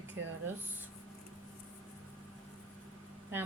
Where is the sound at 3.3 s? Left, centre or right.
Centre.